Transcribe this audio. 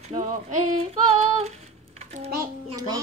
No, 1, 4.